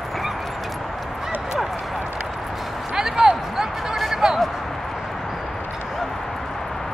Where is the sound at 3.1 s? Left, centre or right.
Centre.